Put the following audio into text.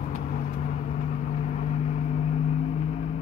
(no speech)